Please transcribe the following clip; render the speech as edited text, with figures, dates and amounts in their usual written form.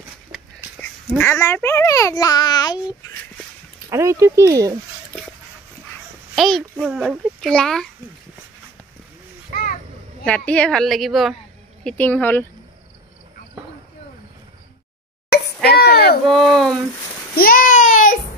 আমাৰ favourite light. আৰু এইটো কি? এইটো মোৰ পুতলা। ৰাতিহে ভাল লাগিব, ফিটিং হ'ল। এইফালে বম। Yes.